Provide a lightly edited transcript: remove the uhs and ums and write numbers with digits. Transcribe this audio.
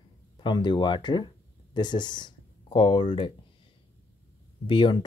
from the water. This is called beyond.